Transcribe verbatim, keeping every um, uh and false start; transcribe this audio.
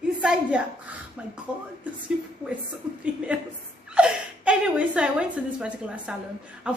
Inside there, oh my God, those people were something else. Anyway, so I went to this particular salon.